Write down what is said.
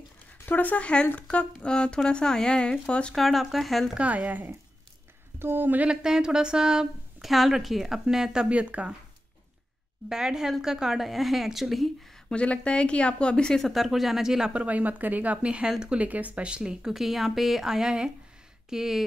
थोड़ा सा हेल्थ का थोड़ा सा आया है, फर्स्ट कार्ड आपका हेल्थ का आया है, तो मुझे लगता है थोड़ा सा ख्याल रखिए अपने तबीयत का। बैड हेल्थ का कार्ड आया है एक्चुअली। मुझे लगता है कि आपको अभी से सतर्क हो जाना चाहिए, लापरवाही मत करिएगा अपनी हेल्थ को लेकर स्पेशली, क्योंकि यहाँ पे आया है कि।